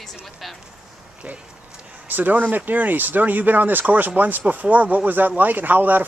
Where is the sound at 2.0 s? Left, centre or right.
Right.